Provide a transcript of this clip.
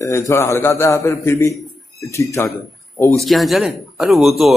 थोड़ा हड़काता है पर फिर भी ठीक ठाक है। और उसके यहाँ चले, अरे वो तो।